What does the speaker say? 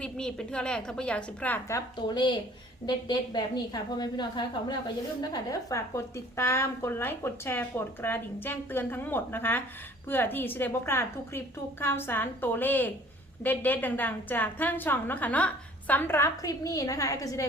ลิปนี้เป็นเทื่อแรกถ้าบ่อยากสิพลาดกับตัวเลขเด็ดๆ แบบนี้ค่ะพ่อแม่พี่น้องคะเข้ามาแล้วก็อย่าลืมนะคะเด้อฝากกดติดตามกดไลค์กดแชร์กดกระดิ่งแจ้งเตือนทั้งหมดนะคะ เพื่อที่จะได้บ่พลาดทุกคลิปทุกข่าวสารตัวเลข เด็ดๆ ดัง ๆ จากทางช่องเนาะค่ะเนาะสำหรับคลิปนี้นะคะแอดก็สิได้